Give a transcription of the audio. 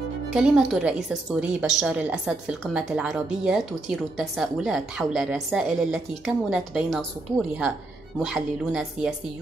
كلمة الرئيس السوري بشار الأسد في القمة العربية تثير التساؤلات حول الرسائل التي كمنت بين سطورها. محللون سياسيون.